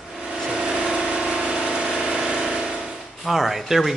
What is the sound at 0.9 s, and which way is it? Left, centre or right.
Engine, centre.